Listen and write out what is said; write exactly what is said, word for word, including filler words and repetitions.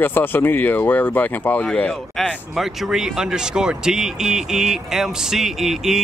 Your social media, where everybody can follow you at. Yo, at Mercury underscore D E E M C E E.